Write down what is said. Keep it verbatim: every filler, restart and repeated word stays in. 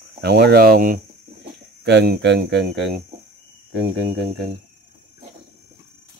Không có rôn. Cưng cưng cưng cưng. Cưng cưng cưng cưng.